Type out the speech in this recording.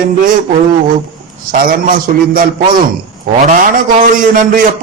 என்று சாதாரணமாக சொல்லியிருந்தால் போதும். கோடான கோடி நன்றி.